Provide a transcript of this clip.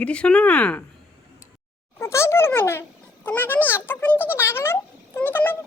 সোনা। কোথায় বলবো না, তোমাকে আমি এতক্ষণ থেকে ডাকলাম, তুমি তো আমাকে।